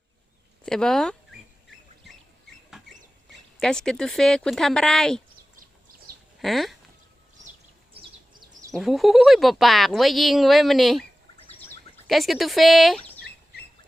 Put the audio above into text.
C'est bon? Qu'est-ce que tu fais? คุณทำอะไร ฮะโอ้ยบ่ปากเว้ยยิงเว้ยมันนี่ Qu'est-ce que tu fais?